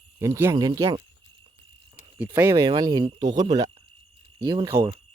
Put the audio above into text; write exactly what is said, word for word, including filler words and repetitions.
เดือนแจ้งเดือนแจ้ง ปิดไฟไปมันเห็นตัวคนหมดละ ยี่มันเข่า